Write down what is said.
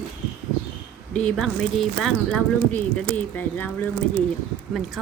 ดีบ้างไม่ดีบ้างเล่าเรื่องดีก็ดีไปเล่าเรื่องไม่ดีมันเข้า